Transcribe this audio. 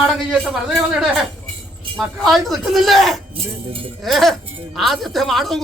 കയ്യേറ്റ പരദേവതയുടെ മക്കളായിട്ട് നിൽക്കുന്നില്ലേ? ആദ്യത്തെ മാടവും.